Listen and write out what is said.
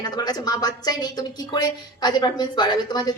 না, তোমার কাছে মা বাচ্চাই নেই, তুমি কি করে কাজের পারফরমেন্স বাড়াবে? তোমার যদি